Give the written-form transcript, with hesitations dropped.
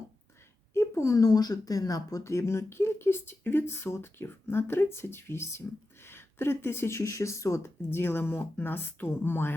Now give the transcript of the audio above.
І помножити на потрібну кількість відсотків, на 38. 3600 ділимо на 100, маємо.